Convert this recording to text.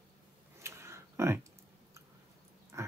Hi.